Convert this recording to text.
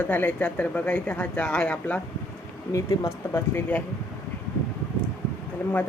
झालाय चहा. तर बघा, इथे हा चहा आहे आपला. मी इथे मस्त बसलेली आहे. तर मध.